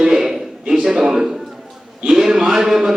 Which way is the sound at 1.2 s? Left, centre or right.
Centre.